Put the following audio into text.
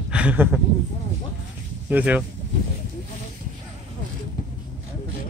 안녕하세요.